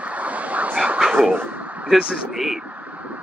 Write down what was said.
Oh, cool. This is neat.